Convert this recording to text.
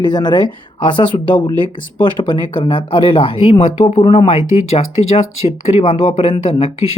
जाणार आहे, असा सुद्धा उल्लेख स्पष्टपणे करण्यात आलेला आहे. ही महत्त्वपूर्ण माहिती जास्तीत जास्त शेतकरी बांधवापर्यंत नक्की.